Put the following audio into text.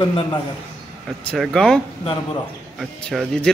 चंदन नगर। अच्छा, गांव? धनपुरा। अच्छा जी।